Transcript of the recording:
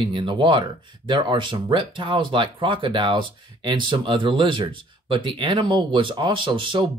In the water. There are some reptiles like crocodiles and some other lizards, but the animal was also so